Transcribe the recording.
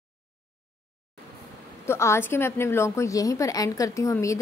तो आज के मैं अपने व्लॉग को यहीं पर एंड करती हूँ। उम्मीद।